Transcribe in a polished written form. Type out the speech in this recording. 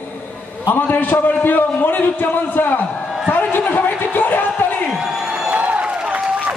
আমাদের সবার প্রিয় মনিরুজ্জামান স্যার, স্যারের জন্য সবাই একটু জোরে হাততালি।